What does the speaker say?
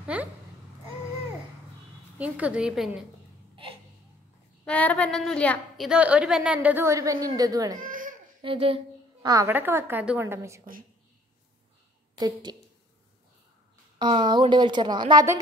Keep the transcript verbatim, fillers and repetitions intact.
ഏ എനിക്കിത് ഈ പെന്ന്, വേറെ പെന്നൊന്നുമില്ല. ഇത് ഒരു പെന്ന് എന്റെതും ഒരു പെന്ന് എന്റെതുമാണ്. ഇത് ആ അവിടെയൊക്കെ വെക്കാം. ഇത് കൊണ്ടമ്മച്ചിക്കൊണ്ട് തെറ്റി. ആ അതുകൊണ്ട് വലിച്ചെറിഞ്ഞോ? എന്നാൽ അതും.